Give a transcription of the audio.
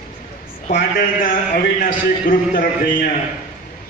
પાટણના અવિનાશી ગ્રુપ તરફથી અહીંયા.